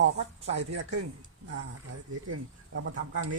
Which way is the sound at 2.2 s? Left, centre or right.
Right.